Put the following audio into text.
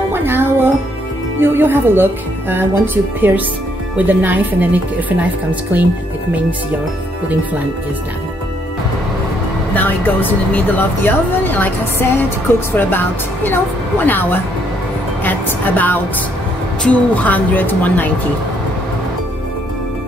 1 hour, you have a look. Once you pierce with the knife, and then if a knife comes clean, it means your pudding flan is done. Now it goes in the middle of the oven, and like I said, it cooks for about, 1 hour at about 200 to 190.